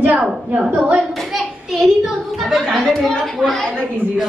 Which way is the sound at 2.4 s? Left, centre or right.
Centre.